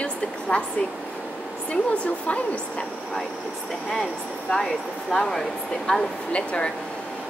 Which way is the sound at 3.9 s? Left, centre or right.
Centre.